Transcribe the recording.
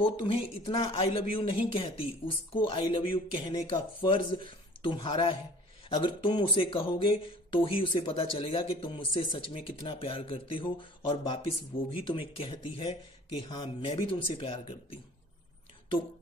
वो तुम्हें इतना I love you नहीं कहती, उसको I love you कहने का फर्ज तुम्हारा है। अगर तुम उसे कहोगे तो ही उसे पता चलेगा कि तुम मुझसे सच में कितना प्यार करते हो, और वापस वो भी तुम्हें कहती है कि हाँ मैं भी तुमसे प्यार करती हूँ। तो।